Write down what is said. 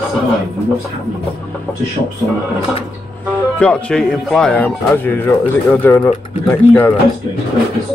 Survive and what's happening to shops on the high street. Got cheating, fly home as usual. Is it going to do a next go round? Just going to focus.